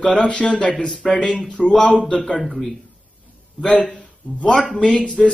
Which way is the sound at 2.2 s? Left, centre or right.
Centre.